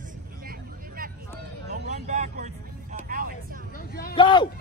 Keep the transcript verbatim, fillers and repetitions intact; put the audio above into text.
Don't run backwards. Uh, Alex. Go!